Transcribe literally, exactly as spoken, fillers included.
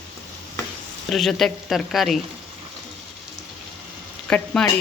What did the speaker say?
ಅದ್ರ ಜೊತೆಗೆ ತರಕಾರಿ ಕಟ್ ಮಾಡಿ.